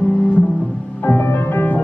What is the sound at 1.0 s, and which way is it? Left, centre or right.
Music, left.